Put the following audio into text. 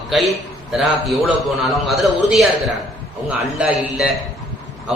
மக்கள் தராக்கு எவ்வளவு போனாலும் அவங்க அதுல உறுதியா இருக்கிறாங்க. அவங்க அல்லாஹ் இல்ல.